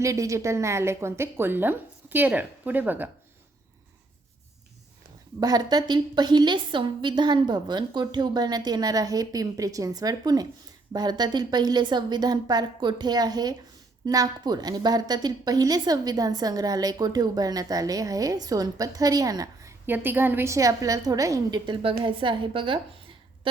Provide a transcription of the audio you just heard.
Digital न्यायालय कोणते? कोल्लम, केरळ. पुढे बघा, भारतातील पहिले संविधान भवन कोठे उभारण्यात येणार आहे? पिंपरी चिंचवड, पुणे. भारतातील पहिले संविधान पार्क कोठे आहे? नागपूर. आणि भारतातील पहिले संविधान संग्रहालय कोठे उभारण्यात आले आहे? सोनपत, हरियाणा. या तिघांविषयी आपल्याला थोडं इन डिटेल बघायचं आहे. बघा.